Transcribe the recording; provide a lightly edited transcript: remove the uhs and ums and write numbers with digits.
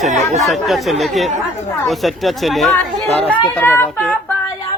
ও চারটা ছেলে তার আজকে তার বাবাকে।